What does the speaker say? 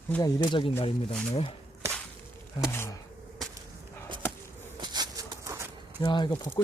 굉장히 이례적인 날입니다, 오늘. 야, 이거 벚꽃.